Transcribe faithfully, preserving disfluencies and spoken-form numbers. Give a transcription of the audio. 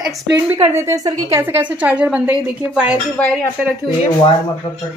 Explain भी कर देते हैं सर कि कैसे कैसे चार्जर बनते हैं। देखिए वायर की वायर यहाँ पे रखी हुई है। वायर मतलब।